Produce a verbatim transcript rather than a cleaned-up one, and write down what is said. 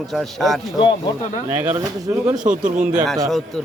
পঞ্চাশ, ষাট, সত্তর। মানে এগারোশো থেকে শুরু করে সত্তর পর্যন্ত একটা। হ্যাঁ, সত্তর।